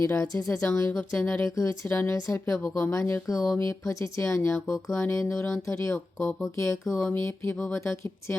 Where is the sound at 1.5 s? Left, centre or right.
Left.